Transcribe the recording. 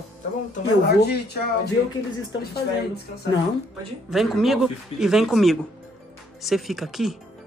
Tá bom, então vai lá. Eu vou ver o que eles estão fazendo. Não. Pode ir. Vem comigo e vem comigo. Você fica aqui.